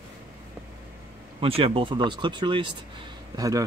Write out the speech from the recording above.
Once you have both of those clips released, the headrest